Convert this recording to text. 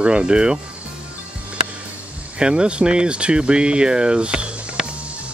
We're going to do, and this needs to be as